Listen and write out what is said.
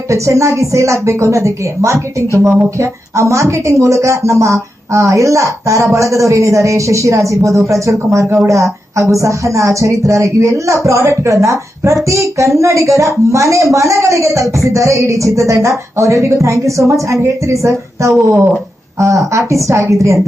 ಚೆನ್ನಾಗಿ ಸೇಲ್ ಆಗ್ಬೇಕು ಅಂದ್ರೆ ಅದಕ್ಕೆ ಮಾರ್ಕೆಟಿಂಗ್ ತುಂಬಾ ಮುಖ್ಯ. ಆ ಮಾರ್ಕೆಟಿಂಗ್ ಮೂಲಕ ನಮ್ಮ ಎಲ್ಲ ತಾರಾ ಬಳಗದವ್ರು ಏನಿದ್ದಾರೆ, ಶಶಿರಾಜ್ ಇರ್ಬೋದು, ಪ್ರಜ್ವಲ್ ಕುಮಾರ್ ಗೌಡ ಹಾಗೂ ಸಹನಾ, ಚರಿತ್ರ, ಇವೆಲ್ಲ ಪ್ರಾಡಕ್ಟ್ ಗಳನ್ನ ಪ್ರತಿ ಕನ್ನಡಿಗರ ಮನೆ ಮನಗಳಿಗೆ ತಲುಪಿಸಿದ್ದಾರೆ ಇಡೀ ಚಿತ್ರತಂಡ. ಅವರೆಲ್ಲರಿಗೂ thank you so much. And ಹೇಳ್ತೀರಿ ಸರ್, ತಾವು ಆರ್ಟಿಸ್ಟ್ ಆಗಿದ್ರಿ ಅಂತ.